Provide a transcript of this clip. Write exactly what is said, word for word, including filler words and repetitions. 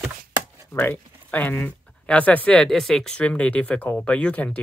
Right? And as I said, it's extremely difficult, but you can do.